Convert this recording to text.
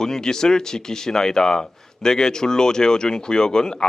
분깃을 지키시나이다. 내게 줄로 재어준 구역은